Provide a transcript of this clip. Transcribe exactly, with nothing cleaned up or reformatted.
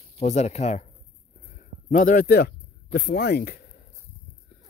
Or is that a car? No, they're right there. They're flying.